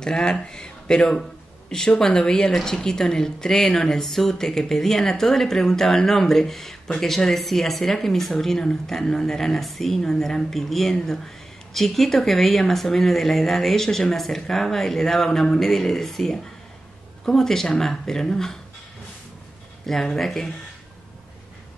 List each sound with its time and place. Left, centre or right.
0.0 s speech: centre
19.9 s speech: centre